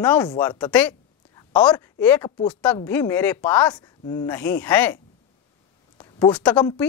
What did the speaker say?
न वर्तते, और एक पुस्तक भी मेरे पास नहीं है। पुस्तकमपि।